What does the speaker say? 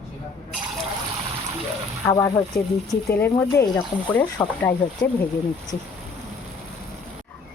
আবার হচ্ছে দিচ্ছি তেলের মধ্যে, এইরকম করে সবটাই হচ্ছে ভেজে নিচ্ছি।